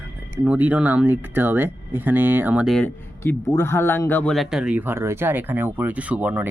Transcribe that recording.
নদীরও নাম লিখতে হবে। এখানে আমাদের কি বুড়হালাঙ্গা বলে একটা রিভার রয়েছে, আর এখানে উপরে রয়েছে সুবর্ণরেখা।